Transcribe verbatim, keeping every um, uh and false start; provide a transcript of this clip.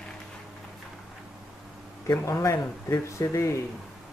Game online Drift City.